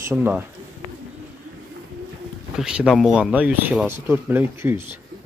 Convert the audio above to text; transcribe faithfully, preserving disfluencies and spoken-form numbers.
Shunda qirq ikkidan bo'lganda yuz kilosi to'rt million ikki yuz.